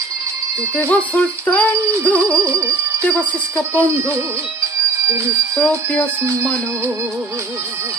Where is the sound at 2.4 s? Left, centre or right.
Right.